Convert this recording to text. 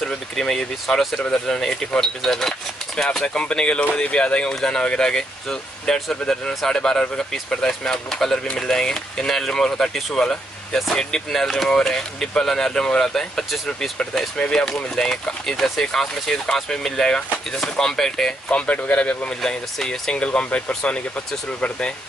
रुपये बिक्री में, ये भी 80.5 रुपये दर्जन है, 84 रुपीज़ दर्जन। इसमें आपका कंपनी के लोगो ये भी आ जाएंगे उजाना वगैरह के, जो 150 रुपये दर्जन, 12.5 रुपये का पीस पड़ता है। इसमें आपको कलर भी मिल जाएंगे। ये नेल रिमूवर होता है टिश्यू वाला, जैसे dip nail remover है, डिप वाला नेल रिमूवर आता है, 25 रुपये पीस पड़ता है। इसमें भी आपको मिल जाएंगे। ये जैसे कांच में चाहिए तो कांच में भी मिल जाएगा। ये जैसे कॉम्पैक्ट है, कॉम्पैक्ट वगैरह भी आपको मिल जाएंगे। जैसे ये सिंगल कॉम्पैक्ट परसोनी के 25 रुपये पड़ते हैं।